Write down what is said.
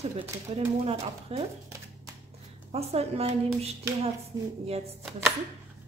Bitte für den Monat April. Was sollten meine lieben Stierherzen jetzt wissen?